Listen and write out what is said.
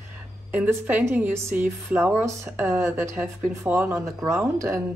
In this painting you see flowers that have been fallen on the ground, and